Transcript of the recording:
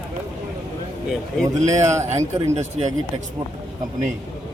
ಮೊದಲನೆಯ anchor ಇಂಡಸ್ಟ್ರಿಯಾಗಿ ಟೆಕ್ಸ್ಪೋರ್ಟ್ company.